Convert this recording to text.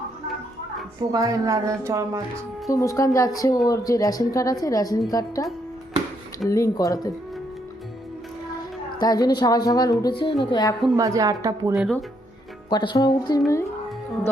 পোকা চড় মারছে। তো মুস্কান যাচ্ছে ওর যে রেশন কার্ড আছে, রেশন কার্ডটা লিঙ্ক করাতে, তাই জন্য সকাল সকাল উঠেছে। না তো এখন বাজে 8:15। কটার সময় উঠছিস মানে?